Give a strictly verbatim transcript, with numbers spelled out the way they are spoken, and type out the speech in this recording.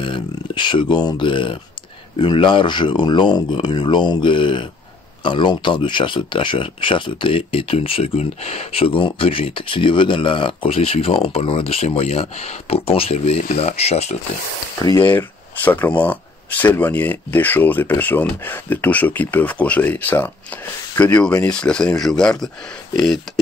Seconde, une large, une longue, une longue, un long temps de chasteté, chasteté est une seconde, seconde virginité. Si Dieu veut, dans la causerie suivante, on parlera de ces moyens pour conserver la chasteté. Prière, sacrement, s'éloigner des choses, des personnes, de tout ce qui peuvent causer ça. Que Dieu vous bénisse, la Seigneur vous garde, et,